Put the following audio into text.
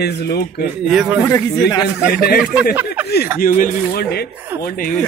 His look, ये थोड़ा we can say that he will be one day he will.